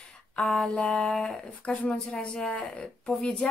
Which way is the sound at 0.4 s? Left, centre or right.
Centre.